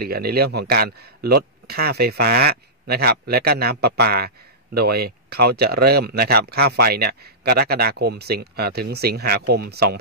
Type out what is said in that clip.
เหลือในเรื่องของการลดค่าไฟฟ้านะครับและก็น้ำประปาโดยเขาจะเริ่มนะครับค่าไฟเนี่ยกรกฎาคมถึงสิงหาคม